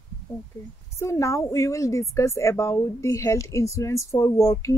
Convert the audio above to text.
Okay. So now we will discuss about the health insurance for working